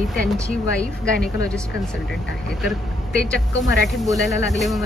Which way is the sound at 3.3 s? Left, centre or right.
Left.